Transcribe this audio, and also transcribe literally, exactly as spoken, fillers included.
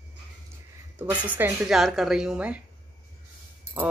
तो बस उसका इंतज़ार कर रही हूँ मैं।